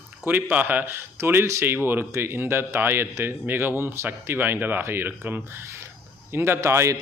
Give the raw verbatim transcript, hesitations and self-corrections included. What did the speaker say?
குறிப்பாக தொழில் செய்வோருக்கு இந்த தாயத்து மிகவும் சக்தி வாய்ந்ததாக இருக்கும். இந்த தாயத்து.